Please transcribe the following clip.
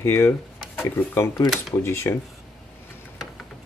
Here it will come to its position.